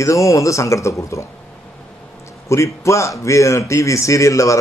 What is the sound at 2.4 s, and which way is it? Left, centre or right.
Speech, left.